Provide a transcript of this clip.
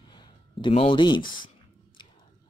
The Maldives.